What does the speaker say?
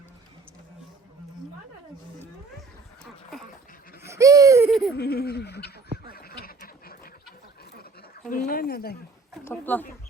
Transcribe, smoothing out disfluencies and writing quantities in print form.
Bunlar neden? Topla.